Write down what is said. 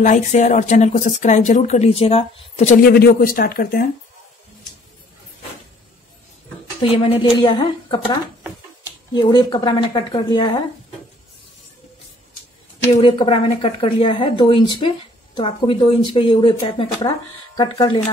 Like, share और channel को subscribe जरूर कर लीजिएगा। तो चलिए वीडियो को स्टार्ट करते हैं। तो ये मैंने ले लिया है कपड़ा, ये उरेब कपड़ा मैंने कट कर लिया है। ये उरेब कपड़ा मैंने कट कर लिया है 2 इंच पे। तो आपको भी 2 इंच पे ये उरेब टाइप में कपड़ा कट कर लेना।